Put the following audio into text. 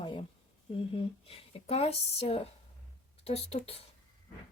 Угу. Якась хтось тут.